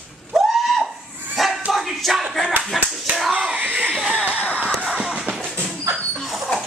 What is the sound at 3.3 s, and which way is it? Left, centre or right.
Slap, right.